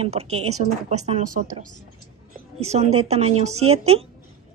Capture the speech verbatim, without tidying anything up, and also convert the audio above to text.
Porque eso es lo que cuestan los otros. Y son de tamaño siete.